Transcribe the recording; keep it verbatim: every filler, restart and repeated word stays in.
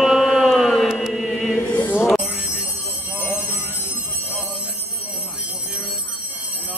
Glory be to the Father, and to the Son, and to the Holy Spirit.